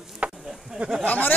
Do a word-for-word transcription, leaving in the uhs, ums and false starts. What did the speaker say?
Kameraya.